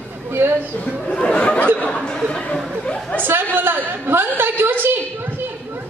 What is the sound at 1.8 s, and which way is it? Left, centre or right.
Speech, left.